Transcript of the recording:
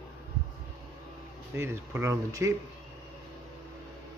So you just put it on the chip.